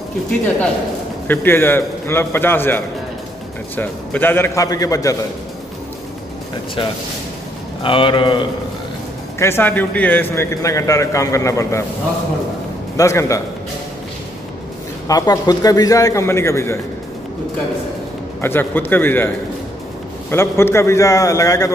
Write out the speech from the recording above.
50 जाता है। 50,000 मतलब 50,000। अच्छा, 50,000 खा पी के बच जाता है। अच्छा, और कैसा ड्यूटी है इसमें, कितना घंटा काम करना पड़ता है आपको? 10 घंटा। 10 घंटा। आपका खुद का वीज़ा है, कंपनी का वीज़ा है? खुद का वीज़ा। अच्छा, खुद का वीज़ा है, मतलब खुद का वीज़ा लगाएगा तो।